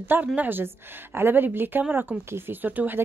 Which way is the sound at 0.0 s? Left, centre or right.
Right.